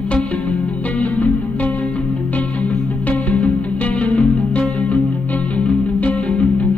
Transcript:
(no speech)